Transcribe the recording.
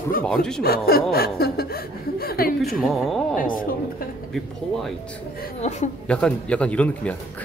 그렇게 만지지 마. 괴롭히지 마. Be polite. 약간 이런 느낌이야.